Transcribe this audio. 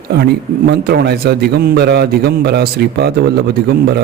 आणि मंत्र म्हणायचा, दिगंबरा दिगंबरा श्रीपादवल्लभ दिगंबरा.